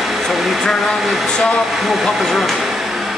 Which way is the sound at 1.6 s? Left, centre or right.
Centre.